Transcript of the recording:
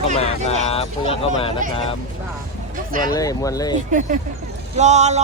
ก็มาครับผู้ยักษ์ก็มานะครับ มวนเลยมวนเลย รอ